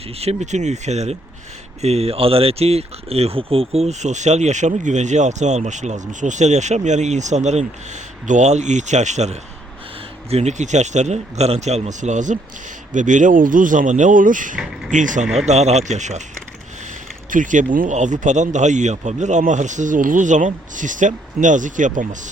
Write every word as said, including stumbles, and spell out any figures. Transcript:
İçin bütün ülkelerin e, adaleti, e, hukuku, sosyal yaşamı güvence altına alması lazım. Sosyal yaşam yani insanların doğal ihtiyaçları, günlük ihtiyaçlarını garanti alması lazım. Ve böyle olduğu zaman ne olur? İnsanlar daha rahat yaşar. Türkiye bunu Avrupa'dan daha iyi yapabilir ama hırsız olduğu zaman sistem ne yazık ki yapamaz.